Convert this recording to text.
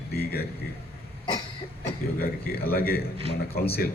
D గారికి, DPO గారికి, అలాగే మన కౌన్సిల్.